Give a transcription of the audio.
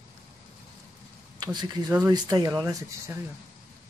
Oh, c'est que les oiseaux ils se taillent, alors là c'est du sérieux.